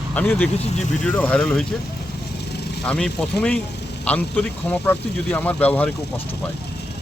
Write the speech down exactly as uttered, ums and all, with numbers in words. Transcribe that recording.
আমিও দেখেছি যে ভিডিওটা ভাইরাল হয়েছে। আমি প্রথমেই আন্তরিক ক্ষমাপ্রার্থী যদি আমার ব্যবহারে কেউ কষ্ট পায়।